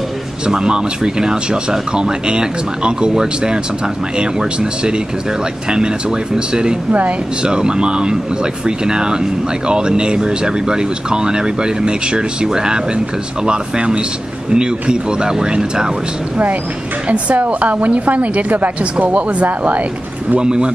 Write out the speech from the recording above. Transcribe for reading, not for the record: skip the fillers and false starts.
So my mom was freaking out. She also had to call my aunt because my uncle works there, and sometimes my aunt works in the city because they're like 10 minutes away from the city. Right. So my mom was like freaking out, and like all the neighbors, everybody was calling everybody to make sure to see what happened because a lot of families knew people that were in the towers. Right. And so when you finally did go back to school, what was that like? When we went